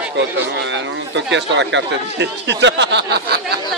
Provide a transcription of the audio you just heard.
Ascolta, non ti ho chiesto la carta d'identità.